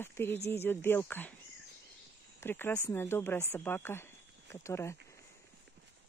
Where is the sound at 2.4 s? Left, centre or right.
Centre.